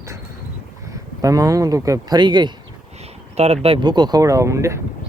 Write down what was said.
એમાં હું હતું કે ફરી ગઈ તરત ભાઈ ભૂકો ખવડાવવા માંડે.